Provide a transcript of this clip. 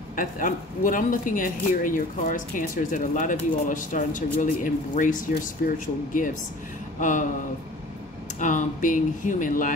What I'm looking at here in your cards, Cancer, is that a lot of you all are starting to really embrace your spiritual gifts of being human.